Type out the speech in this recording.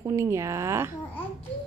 Kuning ya. Lagi.